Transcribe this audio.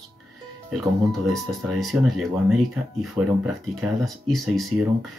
El conjunto de estas tradiciones llegó a América y fueron practicadas y se hicieron